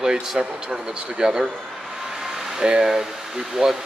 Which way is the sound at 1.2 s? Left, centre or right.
Centre.